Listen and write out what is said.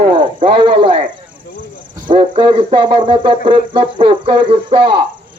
गाववाला आहे. पोकळ घिस्सा मारण्याचा प्रयत्न, पोकळ घिस्सा.